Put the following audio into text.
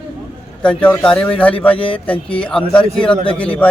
त्यांच्यावर कार्यवाही झाली पाहिजे, त्यांची आमदारकी रद्द केली पाहिजे.